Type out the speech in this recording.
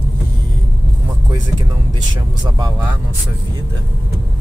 E uma coisa que não deixamos abalar a nossa vida.